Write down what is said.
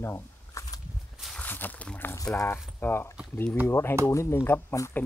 น้อง นะครับผมมาหาปลาก็รีวิวรถให้ดูนิดนึงครับมันเป็น